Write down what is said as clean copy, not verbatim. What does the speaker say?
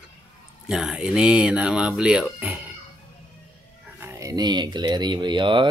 Nah, ini nama beliau. Nah, ini galeri beliau.